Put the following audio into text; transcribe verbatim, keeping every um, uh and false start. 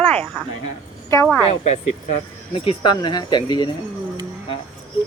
ไหร่อะคะ ไหนฮะ แก้ววาย แก้วแปดสิบครับนั่นคริสตัลนะฮะแต่งดีนะฮะ อืม ฮะ